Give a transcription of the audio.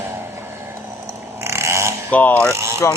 ก็ช่วง